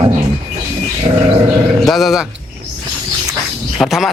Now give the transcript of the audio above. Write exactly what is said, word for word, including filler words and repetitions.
যা যা যা, আর থামা।